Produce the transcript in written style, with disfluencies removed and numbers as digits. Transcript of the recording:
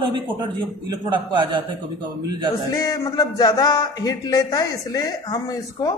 Heavy coated electrode आपको आ जाता है, कभी कभी मिल जाता है, इसलिए मतलब ज्यादा हीट लेता है, इसलिए हम इसको।